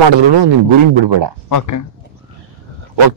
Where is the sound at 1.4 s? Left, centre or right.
Left.